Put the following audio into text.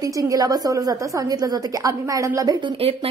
चिंगीला बसवलं जातं, सांगितलं जातं की आम्ही मॅडमला भेटून येत नाही.